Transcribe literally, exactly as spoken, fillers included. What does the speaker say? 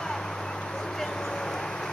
好正喎！